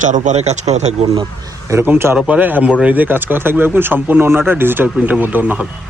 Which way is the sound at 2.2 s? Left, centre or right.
Right.